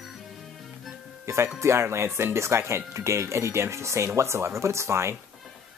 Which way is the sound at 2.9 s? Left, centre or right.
Right.